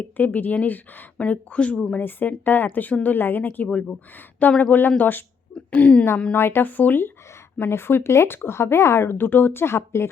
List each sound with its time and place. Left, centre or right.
0.0 s speech: left
2.0 s speech: left
3.7 s speech: left
4.4 s speech: left
5.7 s speech: left
6.3 s speech: left
6.7 s speech: left
7.6 s speech: left
9.0 s speech: left